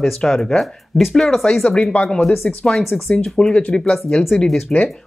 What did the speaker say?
பெஸ்ட்டாக இருக்குது. டிஸ்பிளேயோட சைஸ் அப்படின்னு பார்க்கும்போது 6.6 inch full HD plus LCD display.